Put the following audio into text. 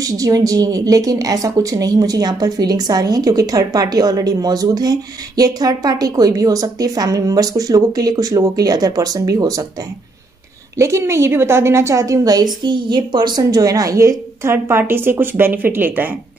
जीवन जिएंगे, लेकिन ऐसा कुछ नहीं मुझे यहाँ पर फीलिंग्स आ रही हैं, क्योंकि third party already मौजूद है। ये थर्ड पार्टी कोई भी हो सकती है, फैमिली मेंबर्स कुछ लोगों के लिए, कुछ लोगों के लिए अदर पर्सन भी हो सकता है। लेकिन मैं ये भी बता देना चाहती हूँ गाइस कि ये पर्सन जो है ना, ये थर्ड पार्टी से कुछ बेनिफिट लेता है।